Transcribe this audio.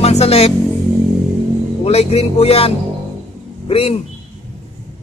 Sa left, kulay green po yan. Green.